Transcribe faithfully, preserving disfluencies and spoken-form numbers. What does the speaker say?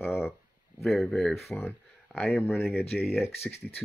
Uh, very, very fun. I am running a J X sixty-two.